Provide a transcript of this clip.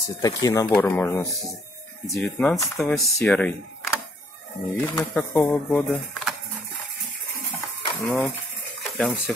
Такие наборы можно с 19-го, серый. Не видно какого года. Но прям все.